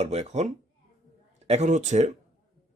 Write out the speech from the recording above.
পারবো এখন। এখন হচ্ছে।